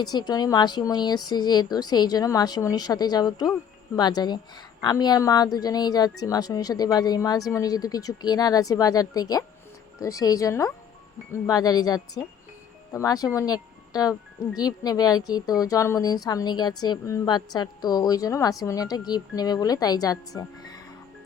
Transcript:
একটুখানি মাসিমণি এসছে যেহেতু, সেই জন্য মাসিমণির সাথে যাবো একটু বাজারে। আমি আর মা দুজনেই যাচ্ছি মাসিমণির সাথে বাজারে। মাসিমণি যেহেতু কিছু কেনার আছে বাজার থেকে, তো সেই জন্য বাজারে যাচ্ছি। তো মাসিমণি একটা গিফট নেবে আর কি, তো জন্মদিন সামনে গেছে বাচ্চার, তো ওই জন্য মাসিমণি একটা গিফট নেবে বলে তাই যাচ্ছে।